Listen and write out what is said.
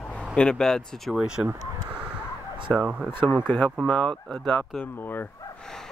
In a bad situation. So if someone could help him out, adopt him, or